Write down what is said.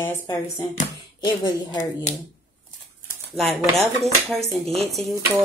Ass person, it really hurt you. Like, whatever this person did to you, Taurus.